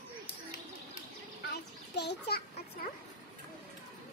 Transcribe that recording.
Peter.